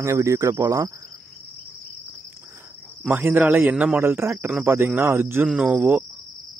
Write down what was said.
வாங்க வீடியோக்குள்ளே போகலாம். மஹிந்திராவில் என்ன மாடல் டிராக்டர்னு பார்த்தீங்கன்னா அர்ஜுன் நோவோ.